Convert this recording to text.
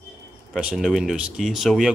Pressing the Windows key. So we are